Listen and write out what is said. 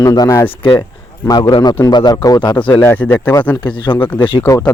জানাই আজকে মাগুরা নতুন বাজার কবুতর হাটে চলে আসি। দেখতে পাচ্ছেন কিছু সংখ্যক দেশি কবুতর।